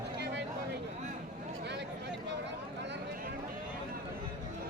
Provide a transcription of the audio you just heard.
நாளைக்கு.